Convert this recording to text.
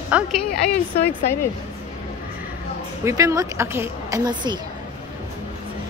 Okay, I am so excited. We've been looking, okay, and let's see.